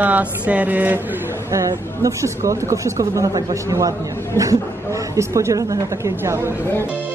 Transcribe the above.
Sery, no wszystko, tylko wszystko wygląda tak właśnie ładnie. Jest podzielone na takie działy.